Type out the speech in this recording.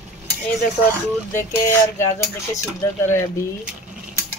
ये देखो, दूध देके और गाजर देके सिद्ध कर रहे अभी।